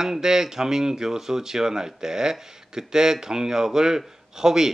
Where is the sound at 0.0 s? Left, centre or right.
Centre.